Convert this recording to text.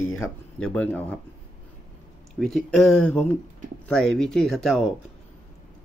ครับ เดี๋ยวเบิ่งเอาครับ วิธี ผมใส่วิธีเขาเจ้า